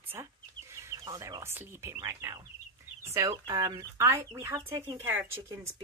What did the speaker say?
Oh, they're all sleeping right now. So we have taken care of chickens.